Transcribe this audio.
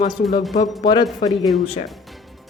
ચોમાસું લગભગ પરત ફરી ગયું છે.